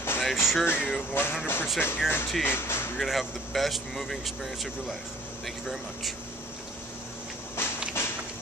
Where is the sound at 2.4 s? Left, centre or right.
Left.